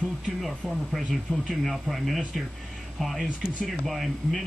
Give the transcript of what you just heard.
Putin, or former President Putin, now Prime Minister, is considered by many.